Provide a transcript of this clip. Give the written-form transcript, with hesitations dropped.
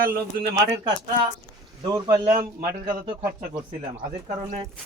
লোকজনের মাঠের কাজটা দৌড় পারলাম, মাঠের কাজে তো খরচা করছিলাম, হাজির কারণে।